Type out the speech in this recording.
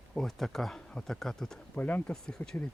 Ось така, отака тут полянка з цих очеретів.